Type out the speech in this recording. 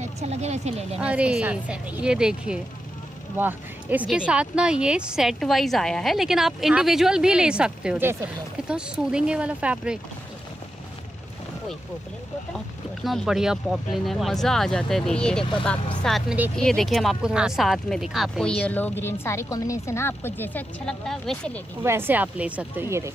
अच्छा लगे वैसे ले लेना। अरे ये देखिए, वाह, इसके साथ ना ये सेट वाइज आया है, लेकिन आप इंडिविजुअल भी ले सकते हो। कितना सूदिंग है वाला फैब्रिक, इतना बढ़िया पॉपलिन है, मजा आ जाता है देखिए। ये देखो, अब आप साथ में देखिए, ये देखिए, हम आपको थोड़ा साथ में दिखाते हैं। आपको येलो ग्रीन सारे कॉम्बिनेशन है, आपको जैसे अच्छा लगता है वैसे ले लीजिए, वैसे आप ले सकते हो। ये देखो।